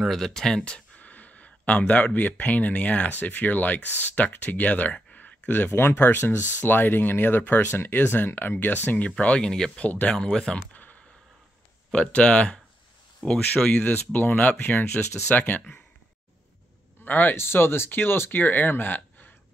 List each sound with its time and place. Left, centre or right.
0.0 s speech: centre; by 9.1 s left
9.2 s speech: centre
9.8 s speech: left
10.1 s speech: centre
10.7 s a sound: left
11.9 s speech: centre
17.0 s speech: left
17.4 s speech: left